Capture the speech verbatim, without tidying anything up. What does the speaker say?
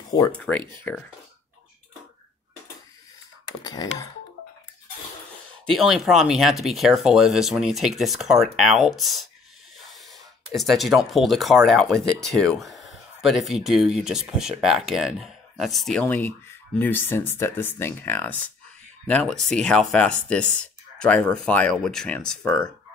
port right here. Okay. The only problem you have to be careful of is when you take this card out, is that you don't pull the card out with it too. But if you do, you just push it back in. That's the only nuisance that this thing has. Now let's see how fast this driver file would transfer.